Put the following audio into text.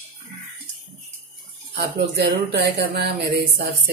आप लोग ज़रूर ट्राई करना मेरे हिसाब से।